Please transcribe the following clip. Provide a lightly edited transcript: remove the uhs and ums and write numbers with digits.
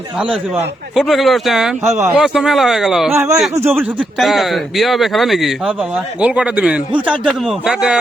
ভালো আছে বা। ফুটবল খেলতে পারছেন? হ্যাঁ বা। বয়স তো মেলা হয়ে গেল। না ভাই, এখন জবর শক্তি টাইট আছে। বিয়ে হবে খেলা নাকি? হ্যাঁ বাবা। গোল কটা দিবেন? ফুল চারটা দেবো। চারটা।